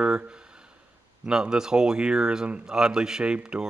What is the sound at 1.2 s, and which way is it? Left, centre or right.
Speech, centre.